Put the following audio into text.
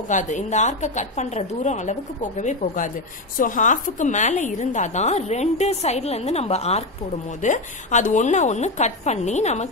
போகாது. இந்த ஆர்க்கை கட் பண்ற தூரம் அளவுக்கு போகவே போகாது. ஸோ ஹாஃபுக்கு மேலே இருந்தாதான் ரெண்டு சைட்ல இருந்து நம்ம ஆர்க் போடும்போது அது ஒன்றா ஒன்று கட் பண்ணி நமக்கு.